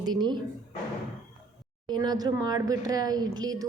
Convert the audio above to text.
ಇದ್ದೀನಿ. ಏನಾದರೂ ಮಾಡಿಬಿಟ್ರೆ ಇಡ್ಲಿದು.